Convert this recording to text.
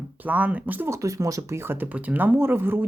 плани. Можливо, хтось може поїхати потім на море в грудні.